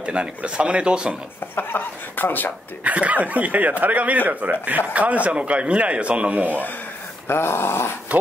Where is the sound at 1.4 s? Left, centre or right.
Left.